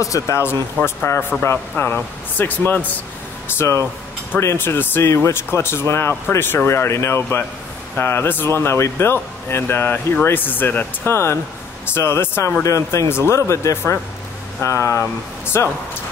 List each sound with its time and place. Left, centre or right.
0.0 s speech: left
0.8 s speech: left
1.9 s speech: left
3.5 s speech: left
12.6 s speech: left